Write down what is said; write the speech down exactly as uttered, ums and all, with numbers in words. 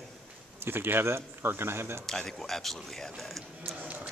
You think you have that, or going to have that? I think we'll absolutely have that.